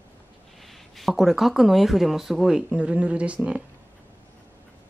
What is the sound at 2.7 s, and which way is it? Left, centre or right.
Speech, centre.